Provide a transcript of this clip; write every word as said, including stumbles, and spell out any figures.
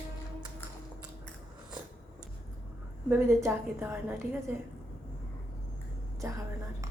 বেবিদের চা খেতে হয় না, ঠিক আছে, চা খাবে না।